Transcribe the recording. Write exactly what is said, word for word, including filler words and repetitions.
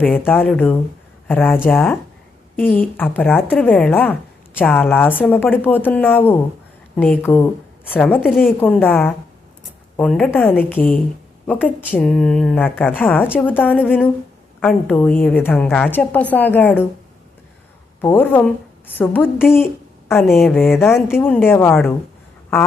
బేతాళుడు, రాజా, ఈ అపరాత్రి వేళ చాలా శ్రమ పడిపోతున్నావు. నీకు శ్రమ తెలియకుండా ఉండటానికి ఒక చిన్న కథ చెబుతాను విను అంటూ ఈ విధంగా చెప్పసాగాడు. పూర్వం సుబుద్ధి అనే వేదాంతి ఉండేవాడు.